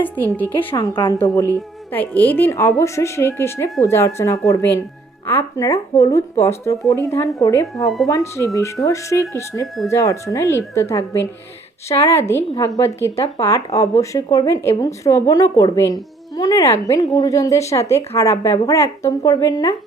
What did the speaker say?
দিনটিকে সংক্রান্ত বলি। তাই এই দিন অবশ্যই শ্রীকৃষ্ণের পূজা অর্চনা করবেন। আপনারা হলুদ বস্ত্র পরিধান করে ভগবান শ্রী বিষ্ণু ও শ্রীকৃষ্ণের পূজা অর্চনায় লিপ্ত থাকবেন। সারাদিন ভগবদ্গীতা পাঠ অবশ্যই করবেন এবং শ্রবণও করবেন। মনে রাখবেন, গুরুজনদের সাথে খারাপ ব্যবহার একদম করবেন না।